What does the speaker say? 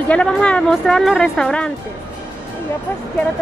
Ya les vamos a mostrar los restaurantes. Y yo pues quiero